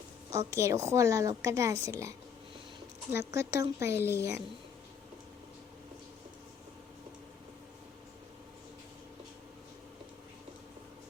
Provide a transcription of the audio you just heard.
โอเคทุกคนเราลบกระดาษเสร็จแล้ว เราก็ต้องไปเรียน